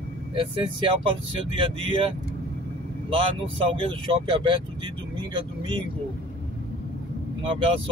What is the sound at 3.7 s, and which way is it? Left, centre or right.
Speech, right.